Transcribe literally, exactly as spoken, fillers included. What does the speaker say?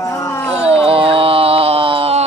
Oh.